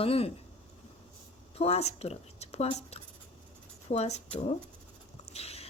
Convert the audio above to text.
이거는 포화습도라고 했죠. 포화습도. 포화습도.